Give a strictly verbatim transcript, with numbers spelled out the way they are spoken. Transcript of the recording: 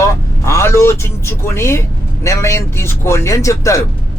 ఆలోచించుకుని నిర్ణయం తీసుకోండి అని చెప్తారు.